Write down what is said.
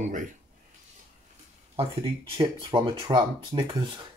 Hungry. I could eat chips from a tramp's knickers.